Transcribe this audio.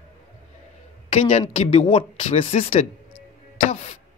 Kenyan Kibiwott resisted tough